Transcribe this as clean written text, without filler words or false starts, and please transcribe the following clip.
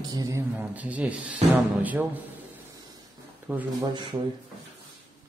Ремонт. Здесь санузел тоже большой.